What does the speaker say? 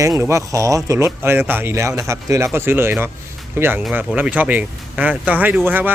หรือว่าขอส่วนลดอะไรต่างๆอีกแล้วนะครับซื้อแล้วก็ซื้อเลยเนาะทุกอย่างมาผมรับผิดชอบเองนะฮะต้องให้ดูฮะว่า